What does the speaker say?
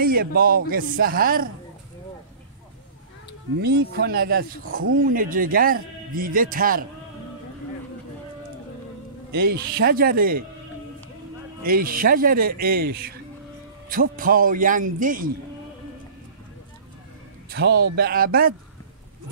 باغ سحر می‌کند از خون جگر دیده تر. ای شجر عشق تو پاینده ای تا به ابد.